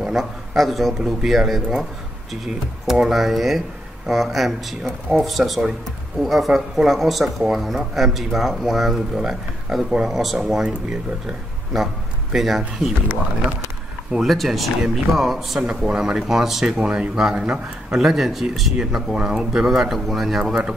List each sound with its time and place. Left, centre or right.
0.0 s speech: centre
10.6 s speech: centre
11.7 s a man's voice: centre
14.2 s speech: centre
16.7 s speech: centre